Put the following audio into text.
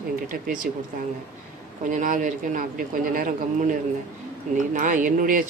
என்கிட்ட பேச்சு கொடுத்தாங்க. கொஞ்ச நாள் வரைக்கும் நான் அப்படியே கொஞ்ச நேரம் கம்முன்னு இருந்தேன். நான் என்னுடைய.